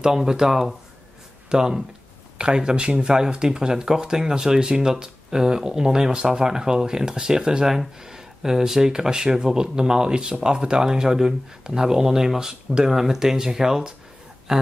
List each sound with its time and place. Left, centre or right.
0.0 s speech: centre